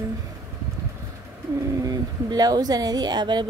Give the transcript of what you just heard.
Blouse అనేది available.